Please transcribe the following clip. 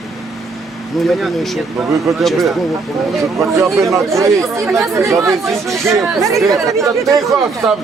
Ну, я думаю, що Ну ви хоча б накрить, завезіть шифер. Тихо, тихо, там.